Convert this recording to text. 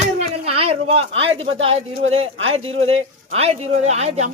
1000 ரூபாய் கேளுங்க, 1000 ரூபாய், 1010, 1020, 1020, 1020, 1050.